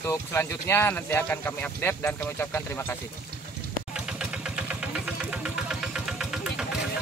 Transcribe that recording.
Untuk selanjutnya nanti akan kami update dan kami ucapkan terima kasih.